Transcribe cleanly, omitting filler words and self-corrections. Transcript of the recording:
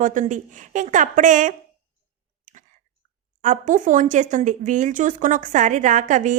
పోతుంది. ఇంకప్పుడే అప్పు ఫోన్ చేస్తుంది. వీలు చూసుకుని ఒకసారి రా కవి.